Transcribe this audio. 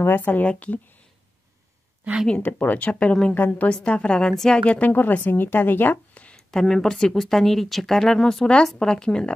Voy a salir aquí. Ay, bien teporocha, pero me encantó esta fragancia. Ya tengo reseñita de ella. También por si gustan ir y checar las hermosuras. Por aquí me anda.